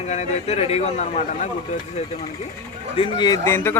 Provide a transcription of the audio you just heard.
అనేది అయితే రెడీగా ఉందన్నమాట అన్న. గుడ్డు వచ్చేసి అయితే మనకి దీనికి దేంతో.